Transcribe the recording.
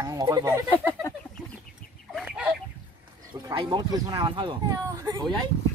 មកហើយបងខ្លាញ់បងធ្វើស្នាបានហើយបងរួចហើយ។